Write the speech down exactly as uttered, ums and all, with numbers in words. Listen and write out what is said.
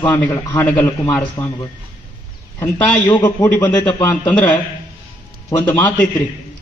ಸ್ವಾಮಿಗಳು, ಹಾನಗಲ್ ಕುಮಾರಸ್ವಾಮಿಗಳು. ಎಂಥ ಯೋಗ ಕೂಡಿ ಬಂದೈತಪ್ಪ ಅಂತಂದ್ರ ಒಂದು ಮಾತೈತ್ರಿ.